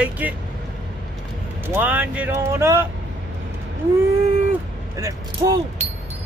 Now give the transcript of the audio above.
Take it, wind it on up, woo, and then boom.